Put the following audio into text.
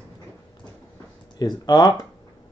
Is up.